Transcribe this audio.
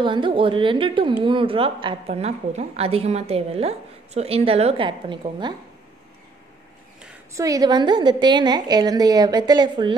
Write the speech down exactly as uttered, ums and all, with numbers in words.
வந்து ஒரு ரெண்டு டு மூணு ட்ராப் ஆட் பண்ணால் போதும், அதிகமாக தேவையில்லை. ஸோ இந்த அளவுக்கு ஆட் பண்ணிக்கோங்க. ஸோ இது வந்து இந்த தேனை இந்த வெத்தலை ஃபுல்லாக.